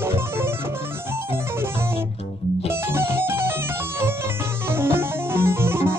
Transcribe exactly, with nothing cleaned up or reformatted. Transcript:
(no speech)